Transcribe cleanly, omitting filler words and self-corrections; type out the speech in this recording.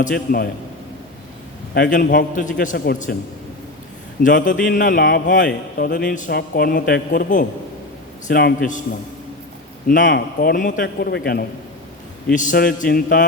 নচেত নয়। একজন ভক্ত জিজ্ঞাসা করছেন, যতদিন না লাভ হয় ততদিন সব কর্ম ত্যাগ করব? শ্রীরামকৃষ্ণ, না, কর্ম ত্যাগ করবে কেন? ঈশ্বরের চিন্তা।